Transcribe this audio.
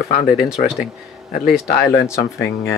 Found it interesting. At least I learned something.